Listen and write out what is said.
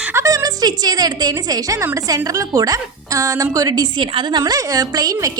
അപ്പോൾ നമ്മൾ സ്റ്റിച്ച് ചെയ്തെടുത്തതിന് ശേഷം നമ്മുടെ സെൻറ്ററിൽ കൂടെ നമുക്കൊരു ഡിസൈൻ, അത് നമ്മൾ പ്ലെയിൻ വെക്കാം.